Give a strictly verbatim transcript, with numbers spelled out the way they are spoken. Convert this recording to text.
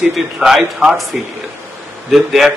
Right heart failure, then there.